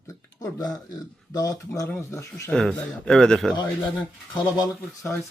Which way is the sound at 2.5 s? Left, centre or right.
Centre.